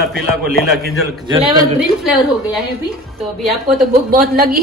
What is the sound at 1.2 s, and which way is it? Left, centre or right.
Speech, centre.